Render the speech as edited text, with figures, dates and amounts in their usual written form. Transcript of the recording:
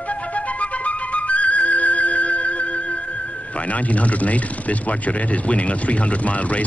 By 1908, this voiturette is winning a 300-mile race.